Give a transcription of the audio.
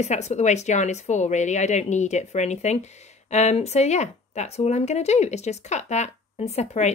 That's what the waste yarn is for, really. I don't need it for anything. So yeah, that's all I'm going to do is just cut that and separate.